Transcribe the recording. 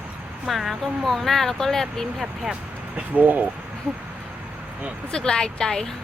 หมาก็มองหน้าแล้วก็แลบลิ้นแผลบ โว้ ๆรู้สึกละอายใจ